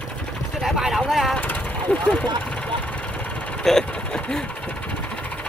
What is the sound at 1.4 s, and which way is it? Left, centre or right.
Vehicle, centre.